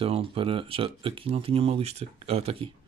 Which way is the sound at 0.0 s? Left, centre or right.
Right.